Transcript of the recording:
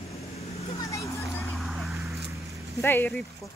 Она идет за рыбкой. Дай ей рыбку.